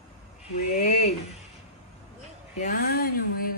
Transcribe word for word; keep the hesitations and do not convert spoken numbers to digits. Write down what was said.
Whale. Yan, yung whale.